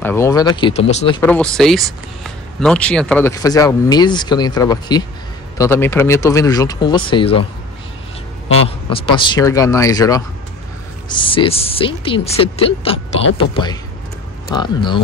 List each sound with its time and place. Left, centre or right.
0.0 s speech: centre
1.2 s speech: centre
8.9 s speech: centre
14.5 s speech: centre